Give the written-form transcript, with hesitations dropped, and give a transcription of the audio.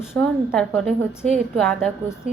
রসুন, তারপরে হচ্ছে একটু আদা কুচি।